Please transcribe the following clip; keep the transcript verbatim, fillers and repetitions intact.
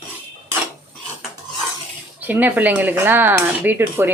சின்ன பிள்ளைங்களுக்கெல்லாம் பீட்ரூட் பொரியல்.